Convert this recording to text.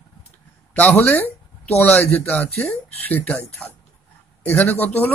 তাহলে তলায় যেটা আছে সেটাই থাকবে। এখানে কত হলো?